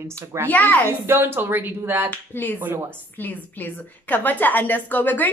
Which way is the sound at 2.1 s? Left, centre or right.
Left.